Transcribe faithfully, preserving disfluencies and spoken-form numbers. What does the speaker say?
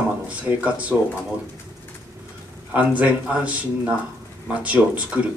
の生活を守る、安全安心な街をつくる。